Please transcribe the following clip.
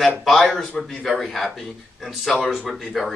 That buyers would be very happy and sellers would be very